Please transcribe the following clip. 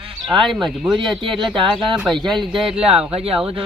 આ મજબૂરી હતી એટલે તારા કારણે પૈસા લીધા, એટલે આ વખતે આવું.